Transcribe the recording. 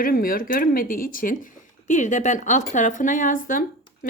Görünmüyor. Görünmediği için bir de ben alt tarafına yazdım.